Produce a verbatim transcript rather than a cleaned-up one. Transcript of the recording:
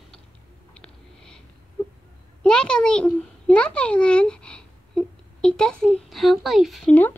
Natalie Numberland, it doesn't have a number.